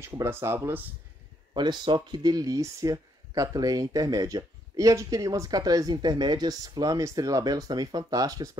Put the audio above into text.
Com braçábulas. Olha só que delícia, Cattleya intermédia. E adquiri umas Cattleyas intermédias, Flame, Estrela Belas também fantásticas.